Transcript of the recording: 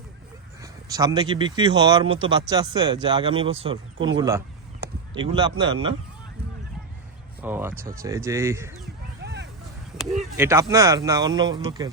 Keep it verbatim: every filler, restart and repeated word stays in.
সামনে কি বিক্রি হওয়ার মতো বাচ্চা আছে যে আগামী বছর? কোনগুলা? এগুলো আপনার না? ও আচ্ছা আচ্ছা, এই যে এই এটা আপনার না অন্য লোকের?